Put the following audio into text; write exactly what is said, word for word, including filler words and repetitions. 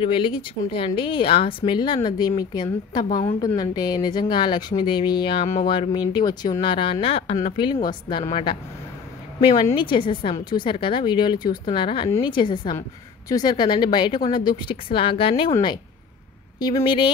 వెలిగించుకుంటే అండి ఆ స్మెల్ అన్నది మీకు ఎంత బాగుంటుందంటే నిజంగా లక్ష్మీదేవి ఆ అమ్మవారు మీ ఇంటికి వచ్చి ఉన్నారా అన్న అన్న ఫీలింగ్ వస్తుంది అనమాట. మేము అన్నీ చేసేసాము, చూసారు కదా, వీడియోలు చూస్తున్నారా, అన్నీ చేసేసాము. చూసారు కదండి, బయట కొన్న ధూప్ స్టిక్స్ లాగానే ఉన్నాయి ఇవి. మీరే.